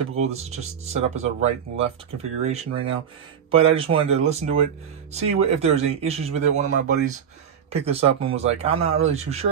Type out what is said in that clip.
Typical, this is just set up as a right and left configuration right now, but I just wanted to listen to it, see if there was any issues with it. One of my buddies picked this up and was like, I'm not really too sure.